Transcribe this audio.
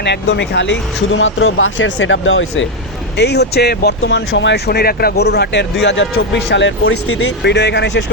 একদমই খালি, শুধুমাত্র বাঁশের সেট দেওয়া হয়েছে। এই হচ্ছে বর্তমান সময়ে শনির আখড়া গরুর হাটের 2024 সালের পরিস্থিতি। ভিডিও এখানে শেষ।